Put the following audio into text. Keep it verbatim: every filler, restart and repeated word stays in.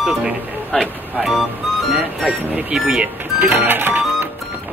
ちょっと入れて。はい。はい。ね。はい。で、ピーブイエー。で、この。